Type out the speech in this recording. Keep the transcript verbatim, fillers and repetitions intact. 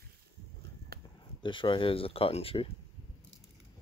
This right here is a cotton tree.